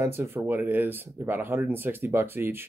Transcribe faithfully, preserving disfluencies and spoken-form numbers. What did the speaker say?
Expensive for what it is. They're about a hundred and sixty bucks each.